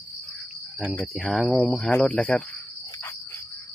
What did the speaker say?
ท่านก็สิหางมหารถแล้วครับ